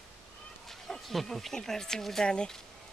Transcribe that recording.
Jakiś bób nie bardzo udany.